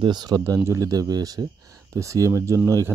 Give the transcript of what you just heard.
শ্রদ্ধাঞ্জলি দেবে এসে। তো সিএমের জন্য এখানে।